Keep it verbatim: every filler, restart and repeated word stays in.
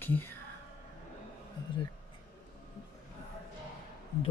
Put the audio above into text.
अदरक।